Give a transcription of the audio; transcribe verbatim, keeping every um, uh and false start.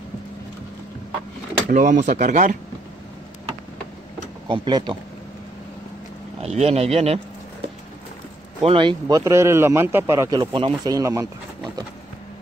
Lo vamos a cargar completo. Ahí viene, ahí viene. Ponlo ahí. Voy a traer la manta para que lo pongamos ahí en la manta. Manta.